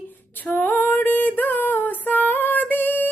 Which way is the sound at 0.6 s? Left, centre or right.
Left.